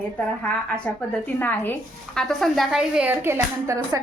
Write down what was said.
तर हा अशा पद्धतीनं आहे. आता संध्याकाळी वेअर केल्यानंतर.